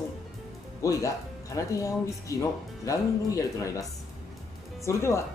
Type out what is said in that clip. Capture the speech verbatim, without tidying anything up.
ごいがカナディアンウイスキーのクラウンロイヤルとなります。それでは。